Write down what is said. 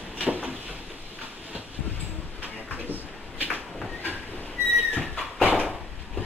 Ja, tschüss.